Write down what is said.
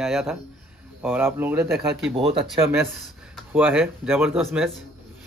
आया था और आप लोगों ने देखा कि बहुत अच्छा मैच हुआ है, ज़बरदस्त मैच।